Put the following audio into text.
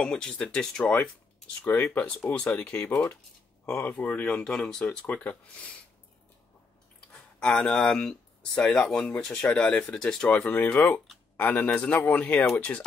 One which is the disk drive screw, but it's also the keyboard. Oh, I've already undone them, so it's quicker. And so that one which I showed earlier for the disk drive removal. And then there's another one here which is